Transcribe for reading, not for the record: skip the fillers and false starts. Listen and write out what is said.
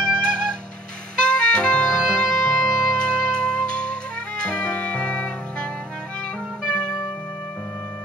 (no speech)